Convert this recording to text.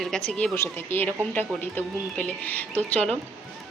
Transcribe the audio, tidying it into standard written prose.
কাছে গিয়ে বসে থাকি, এরকমটা করি তো ঘুম পেলে। তো চলো।